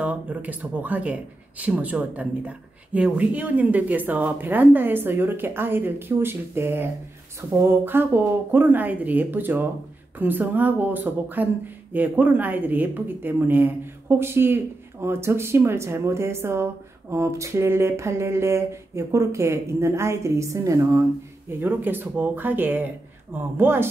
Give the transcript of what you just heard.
이렇게 소복하게 심어 주었답니다. 예, 우리 이웃님들께서 베란다에서 이렇게 아이들 키우실 때 소복하고 그런 아이들이 예쁘죠. 풍성하고 소복한, 예, 그런 아이들이 예쁘기 때문에 혹시 적심을 잘못해서 7렐레 8렐레, 예, 그렇게 있는 아이들이 있으면은, 예, 이렇게 소복하게 모아.